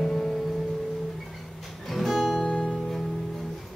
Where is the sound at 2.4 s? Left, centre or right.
Left.